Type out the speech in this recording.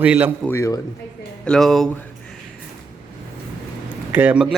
Okay lang po yun. Hello. Kaya.